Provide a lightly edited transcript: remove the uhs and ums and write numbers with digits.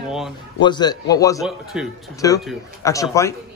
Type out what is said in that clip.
One. Was it? What was it? What, two. Two? Two. Extra point?